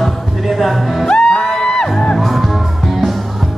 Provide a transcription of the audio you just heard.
这边的，嗨。